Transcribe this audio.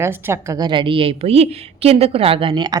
చక్కగా రెడీ అయిపోయి కిందకు రాగానే.